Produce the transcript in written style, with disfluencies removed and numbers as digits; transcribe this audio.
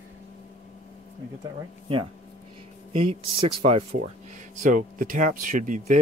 Did I get that right? Yeah. 8654. So the taps should be